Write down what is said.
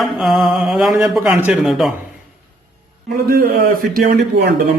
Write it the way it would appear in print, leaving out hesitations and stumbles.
അതാണ് ഞാൻ ഇപ്പോൾ കാണിച്ചു തരുന്നത് കേട്ടോ. നമ്മളിത് ഫിറ്റ് ചെയ്യാൻ വേണ്ടി പോവാണ് കേട്ടോ.